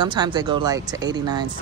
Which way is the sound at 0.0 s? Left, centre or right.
Centre.